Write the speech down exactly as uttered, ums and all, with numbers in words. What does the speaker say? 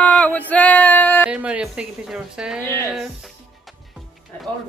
What's up? Everybody, I'm taking picture of herself. Yes. I always.